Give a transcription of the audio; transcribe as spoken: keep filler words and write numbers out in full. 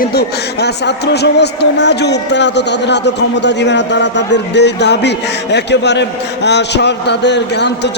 কিন্তু ছাত্র সমাজ তো নাজুক, তারা তো তাদের হাতে ক্ষমতা দিবে না। তারা তাদের দাবি একেবারে তাদের আন্তর্জাতিক।